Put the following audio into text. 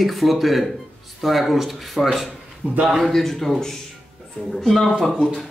Flotări. Stai acolo și te prefaci. Da. Eu degetul și N-am făcut.